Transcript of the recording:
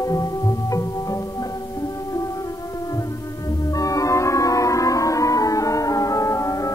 (no speech)